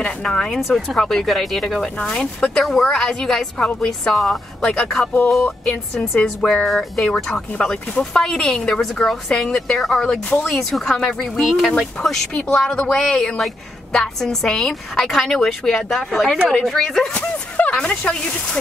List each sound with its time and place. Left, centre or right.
0.0 s a woman's voice: centre
0.6 s speech: centre
0.9 s speech: centre
2.0 s a woman's voice: centre
10.3 s speech: centre
10.7 s a woman's voice: centre
17.1 s speech: left